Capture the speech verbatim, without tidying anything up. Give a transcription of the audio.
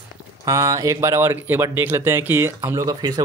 हाँ एक बार और एक बार देख लेते हैं कि हम लोग का फिर से।